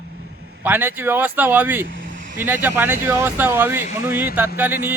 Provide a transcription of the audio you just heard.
पाण्याची व्यवस्था व्हावी, पिण्याच्या पाण्याची व्यवस्था व्हावी म्हणून ही तत्कालीन ही.